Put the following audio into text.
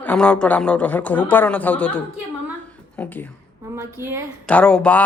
હમણાં આવતો, હમણાં આવતો, હરખો રૂપારો નથી આવતો તું. કે મામા? હું કે? મામા કે. તારો બા.